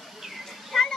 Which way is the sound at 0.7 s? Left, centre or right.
Centre.